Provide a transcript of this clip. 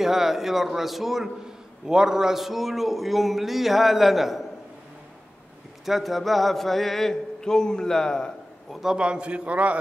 إلى الرسول والرسول يمليها لنا. اكتتبها فهي إيه؟ تملى. وطبعا في قراءة.